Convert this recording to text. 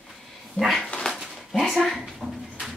Nå, hvad så?